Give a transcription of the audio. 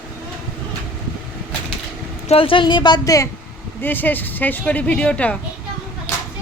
চল চল, নিয়ে বাদ দে, দিয়ে শেষ শেষ করি ভিডিওটা।